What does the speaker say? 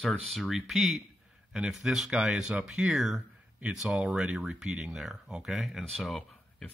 Starts to repeat, and if this guy is up here, it's already repeating there, okay? And so if